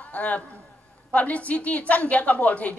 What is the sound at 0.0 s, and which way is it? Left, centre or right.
A man's voice, left.